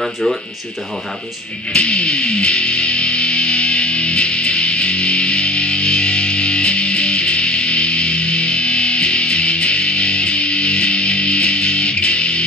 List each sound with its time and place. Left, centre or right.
0.0 s speech: centre
1.8 s music: left